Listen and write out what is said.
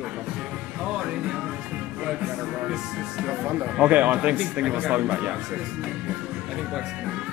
Oh, really? Okay, oh, thanks. Thank you for stopping by. Yeah. I think black's.